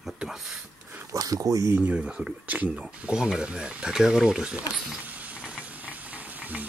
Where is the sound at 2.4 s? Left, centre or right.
Right.